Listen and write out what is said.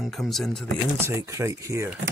And comes into the intake right here.